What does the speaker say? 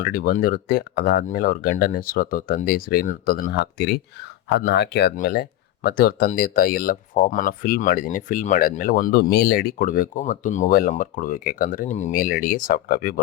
Already ಬಂದಿರುತ್ತೆ. ಅದಾದಮೇಲೆ ಅವ್ರ ಗಂಡನ ಹೆಸರು ಅಥವಾ ತಂದೆ ಹೆಸರು ಏನಿರುತ್ತೆ ಅದನ್ನು ಹಾಕ್ತೀರಿ. ಅದನ್ನ ಹಾಕಿ ಆದಮೇಲೆ ಮತ್ತು ಅವ್ರ ತಂದೆ ತಾಯಿ ಎಲ್ಲ ಫಾರ್ಮನ್ನು ಫಿಲ್ ಮಾಡಿದ್ದೀನಿ. ಫಿಲ್ ಮಾಡಿ ಆದಮೇಲೆ ಒಂದು ಮೇಲ್ ಐಡಿ ಕೊಡಬೇಕು ಮತ್ತೊಂದು ಮೊಬೈಲ್ ನಂಬರ್ ಕೊಡಬೇಕು. ಯಾಕಂದರೆ ನಿಮಗೆ ಮೇಲ್ ಐಡಿಗೆ ಸಾಫ್ಟ್ ಕಾಪಿ.